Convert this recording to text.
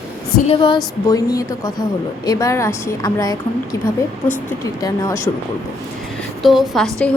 Syllabus বই নিয়ে তো কথা হলো, এবার আসি আমরা এখন কিভাবে প্রস্তুতিটা নেওয়া শুরু করব। তো ফার্স্টেই।